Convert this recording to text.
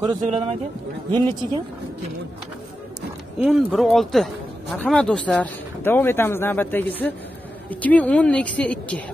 Ko'rsa bo'ladimi aka? Yil necha ekan? 10 1 6. Marhamat do'stlar, davom etamiz navbatdagisi 2010 Nexia 2.